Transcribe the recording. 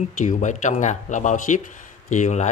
9.700.000 là bao ship. Thì lãi.